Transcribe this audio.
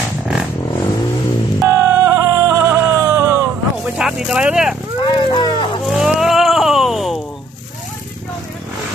เอ้าไปชาร์จอีกอะไรวะเนี่ย โอ้